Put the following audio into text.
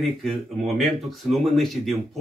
Că în momentul să nu mănânce din.